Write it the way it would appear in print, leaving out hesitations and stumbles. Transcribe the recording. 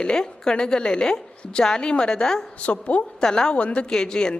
ಎಲೆ, ಕಣಗಲೆಲೆ, ಜಾಲಿ ಮರದ ಸೊಪ್ಪು ತಲಾ 1 ಕೆಜಿ.